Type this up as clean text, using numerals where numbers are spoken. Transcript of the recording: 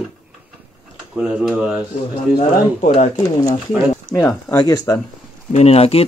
Con las nuevas. Pues andarán por aquí, me imagino. Mira, aquí están. Vienen aquí.